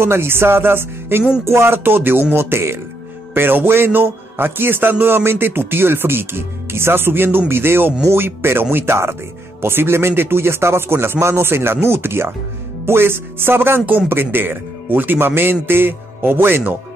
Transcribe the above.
Personalizadas en un cuarto de un hotel. Pero bueno, aquí está nuevamente tu tío el Friki, quizás subiendo un video muy pero muy tarde. Posiblemente tú ya estabas con las manos en la nutria. Pues sabrán comprender, últimamente, o bueno,